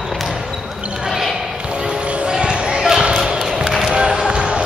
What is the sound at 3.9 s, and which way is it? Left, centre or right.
Music, right.